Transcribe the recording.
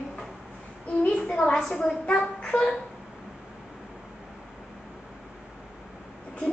이니스가 마시고 있던 큰.